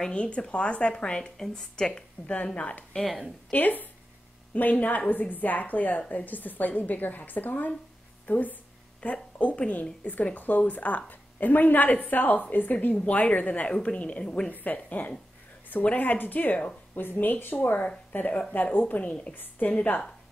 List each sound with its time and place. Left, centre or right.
0.1 s a woman's voice: left
3.4 s a woman's voice: left; by 14.5 s centre
14.6 s a woman's voice: left